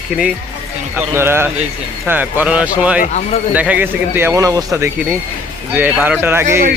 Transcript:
দেখিনি আপনারা। হ্যাঁ, করোনার সময় দেখা গেছে, কিন্তু এমন অবস্থা দেখিনি যে 12টার আগেই।